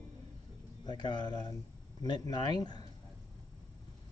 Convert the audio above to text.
That got a mint 9.